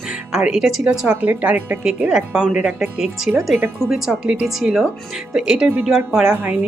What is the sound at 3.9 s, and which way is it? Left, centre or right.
Speech, centre.